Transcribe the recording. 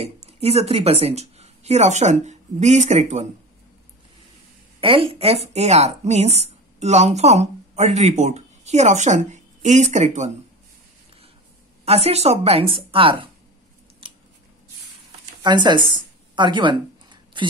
Is a 3%. Here option B is correct one. LFAR means long form audit report. Here option A is correct one. Assets of banks are. Answers are given.